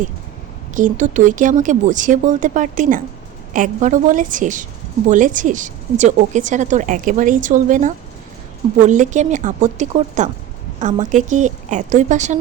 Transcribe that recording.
কিন্তু তুই কি আমাকে বুঝিয়ে বলতে পারতি না? একবারও বলেছিস? বলেছিস যে ওকে ছাড়া তোর একেবারেই চলবে না? বললে কি আমি আপত্তি করতাম? আমাকে কি এতই পাষাণ?